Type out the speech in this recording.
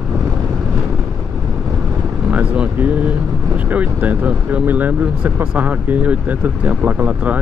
Mais um aqui, acho que é 80. Eu me lembro, você passava aqui em 80, tinha a placa lá atrás.